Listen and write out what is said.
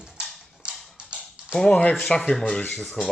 Powąchaj w szafie, może się schowa.